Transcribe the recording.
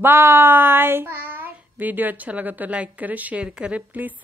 Bye. Video अच्छा लगा तो लाइक करें, शेयर करें, प्लीज।